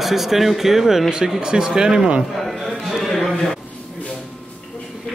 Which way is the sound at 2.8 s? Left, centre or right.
Centre.